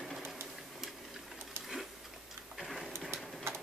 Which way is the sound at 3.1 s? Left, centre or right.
Right.